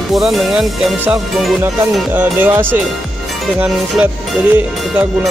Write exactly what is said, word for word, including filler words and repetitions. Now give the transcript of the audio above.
Ukuran dengan camshaft menggunakan uh, D O H C dengan flat. Jadi kita gunakan.